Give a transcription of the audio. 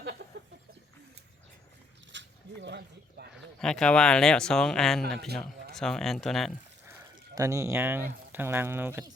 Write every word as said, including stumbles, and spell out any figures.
หากะว่าแล้วสองอันนะพี่น้องสองอันตัวนั้น ตอนนี้ยังทางหลังหนูก็